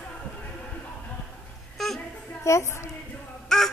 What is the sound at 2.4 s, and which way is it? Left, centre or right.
Speech, left.